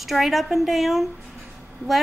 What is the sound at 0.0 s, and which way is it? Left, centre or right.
A woman's voice, centre.